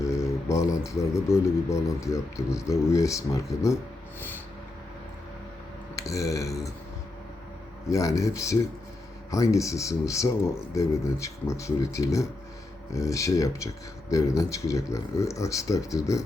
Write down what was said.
Bağlantılarda böyle bir bağlantı yaptığınızda US markada yani hepsi hangisi ısınırsa o devreden çıkmak suretiyle şey yapacak. Devreden çıkacaklar. Aksi takdirde.